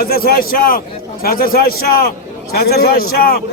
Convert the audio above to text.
600, 600, 600, 600।